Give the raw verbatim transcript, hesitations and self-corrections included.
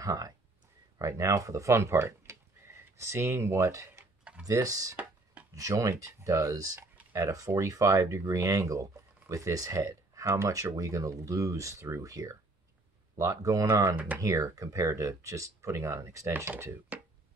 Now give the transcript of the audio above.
High. Right now for the fun part, seeing what this joint does at a forty-five degree angle with this head. How much are we gonna lose through here? A lot going on in here compared to just putting on an extension tube.